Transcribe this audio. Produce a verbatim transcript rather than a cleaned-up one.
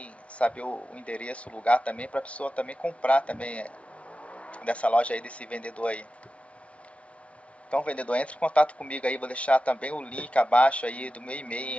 saber o endereço, o lugar também, para a pessoa também comprar também dessa loja aí, desse vendedor aí. Então, vendedor, entre em contato comigo aí, vou deixar também o link abaixo aí do meu e-mail.